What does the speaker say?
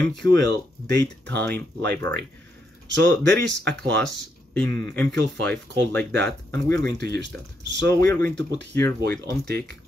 MQL datetime library. So there is a class in MQL5 called like that, and we are going to use that. So we are going to put here void onTick.